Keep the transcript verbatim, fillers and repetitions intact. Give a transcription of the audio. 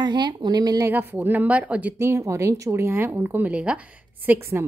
हैं उन्हें मिलेगा फोर नंबर और जितनी ऑरेंज चूड़ियाँ हैं उनको मिलेगा सिक्स नंबर।